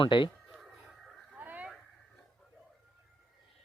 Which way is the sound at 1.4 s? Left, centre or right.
Right.